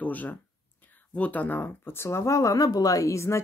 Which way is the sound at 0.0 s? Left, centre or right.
Left.